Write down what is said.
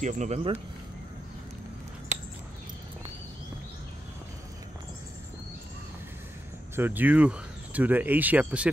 Of November. So due to the Asia Pacific.